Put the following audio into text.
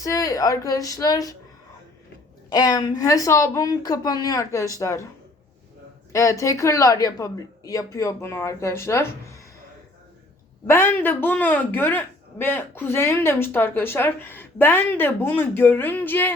Arkadaşlar, hesabım kapanıyor arkadaşlar. Evet, hackerlar yapıyor bunu arkadaşlar. Ben de bunu görün ve kuzenim demişti arkadaşlar. Ben de bunu görünce.